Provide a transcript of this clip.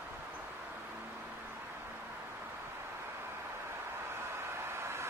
(no speech)